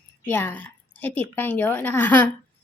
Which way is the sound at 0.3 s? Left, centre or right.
Centre.